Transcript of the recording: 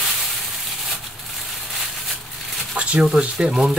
口を閉じて揉んで。